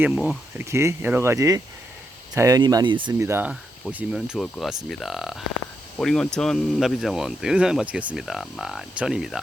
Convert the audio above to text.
뭐 이렇게 여러 가지 자연이 많이 있습니다. 보시면 좋을 것 같습니다. 보링온천 나비정원 동영상을 마치겠습니다. 만천입니다.